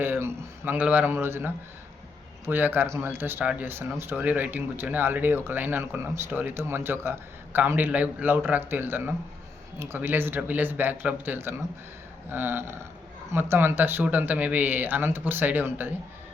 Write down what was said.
మంగళవారం రోజున పూజా కార్యక్రమాలతో స్టార్ట్ చేస్తున్నాం. స్టోరీ రైటింగ్ కూర్చొని ఆల్రెడీ ఒక లైన్ అనుకున్నాం. స్టోరీతో మంచి ఒక కామెడీ లవ్ ట్రాక్తో వెళ్తున్నాం. ఇంకా విలేజ్ బ్యాక్ డ్రాప్తో వెళ్తున్నాం. మొత్తం అంతా షూట్ అంతా మేబీ అనంతపూర్ సైడే ఉంటుంది.